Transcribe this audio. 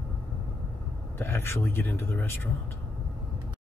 to actually get into the restaurant.